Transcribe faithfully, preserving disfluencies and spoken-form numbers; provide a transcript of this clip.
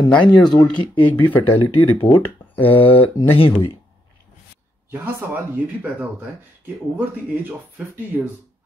Nine years old की एक भी फैटेलिटी रिपोर्ट नहीं हुई। यहाँ सवाल ये भी पैदा होता है कि over the age of fifty years।